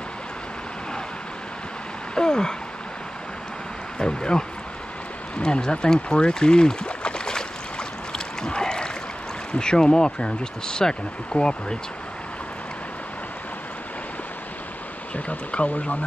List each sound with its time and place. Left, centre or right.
2.1 s a sound: centre
4.0 s speech: left
8.1 s boat: centre
9.6 s speech: centre
15.1 s speech: left